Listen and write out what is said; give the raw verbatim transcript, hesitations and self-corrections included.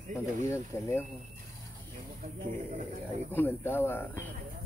Cuando vi el teléfono, que ahí comentaba.